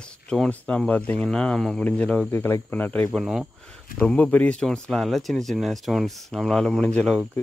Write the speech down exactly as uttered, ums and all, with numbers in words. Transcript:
Stones தான் பார்த்தீங்கன்னா நம்ம முடிஞ்ச அளவுக்கு கலெக்ட் பண்ண ட்ரை பண்ணுவோம். ரொம்ப பெரிய ஸ்டோன்ஸ்லாம் இல்லை, சின்ன சின்ன ஸ்டோன்ஸ் நம்மளால் முடிஞ்ச அளவுக்கு.